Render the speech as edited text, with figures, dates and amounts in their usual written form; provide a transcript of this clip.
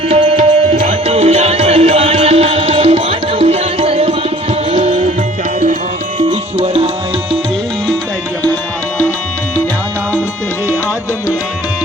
वाटूया सर्वांना, वाटूया सर्वांना. ओ विचार हा ईश्वराय देई स्थैर्य मनाला, ज्ञानामृत हे आज मिळाले.